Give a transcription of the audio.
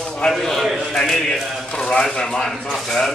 I need to put a riser on mine. It's not bad.